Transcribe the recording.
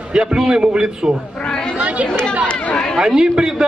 Я плюну ему в лицо. Они предатели.